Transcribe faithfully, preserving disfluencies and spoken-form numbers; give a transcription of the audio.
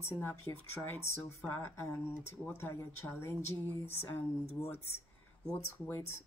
Dating app you've tried so far, and what are your challenges, and what what went